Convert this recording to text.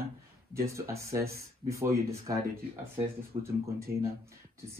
Just to assess before you discard it, you assess the sputum container to see.